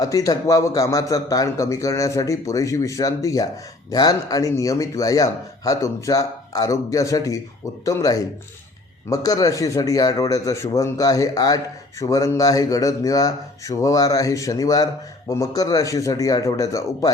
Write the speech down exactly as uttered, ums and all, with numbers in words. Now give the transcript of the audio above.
अतिथकवा व कामाचा ताण कमी करण्यासाठी पुरेशी विश्रांती घ्या. ध्यान आणि नियमित व्यायाम हा तुमच्या आरोग्यासाठी उत्तम राहील. मकर राशीसाठी या आठवड्याचा शुभ अंक आहे आठ, शुभरंग आहे गडद निळा, शुभवार आहे शनिवार व मकर राशीसाठी या आठवड्याचा उपाय.